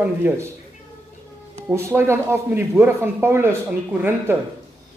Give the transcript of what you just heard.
Kan wees. Ons sluit dan af met die woorde van Paulus aan die Korinte.